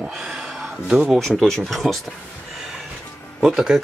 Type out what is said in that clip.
Да, в общем-то, очень просто. Вот такая